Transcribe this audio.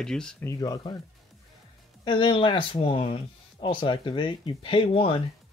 Juice, and you draw a card. And then last one, also activate. You pay 1.